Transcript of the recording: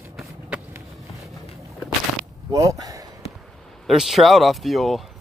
Well, there's trout off the old